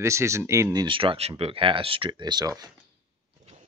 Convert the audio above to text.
This isn't in the instruction book how to strip this off.